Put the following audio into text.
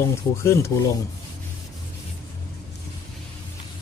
ลงถูขึ้นถูลง